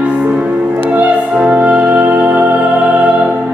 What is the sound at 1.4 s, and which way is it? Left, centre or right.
Music, right.